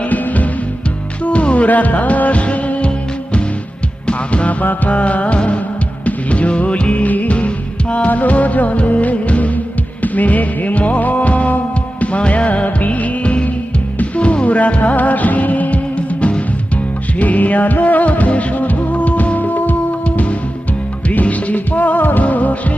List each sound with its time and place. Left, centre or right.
0.0 s music: left
1.2 s music: left
4.0 s music: left
12.5 s music: left
20.1 s music: left
22.2 s music of bollywood: left